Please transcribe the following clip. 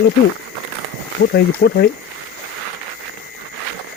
พึ่ง ปลดให้ ปลดให้